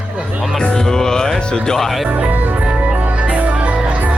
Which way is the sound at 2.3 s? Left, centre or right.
Right.